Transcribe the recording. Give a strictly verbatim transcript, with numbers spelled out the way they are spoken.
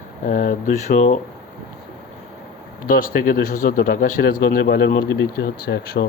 দুশো দশ থেকে দুশো চোদ্দো টাকা। সিরাজগঞ্জে ব্রয়লার মুরগি বিক্রি হচ্ছে একশো।